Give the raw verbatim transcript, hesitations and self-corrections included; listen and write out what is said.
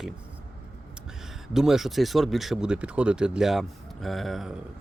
Думаю, що цей сорт більше буде підходити для е,